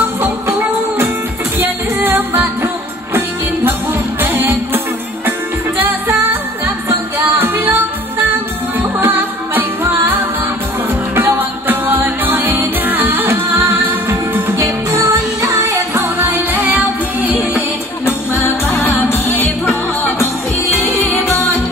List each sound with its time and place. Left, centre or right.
0.5 s music: right
1.6 s music: right
4.2 s music: right
7.3 s music: right
11.1 s music: right
14.6 s music: right
16.0 s music: right
18.0 s music: left
19.3 s music: left